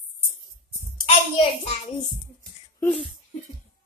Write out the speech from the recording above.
And you're done.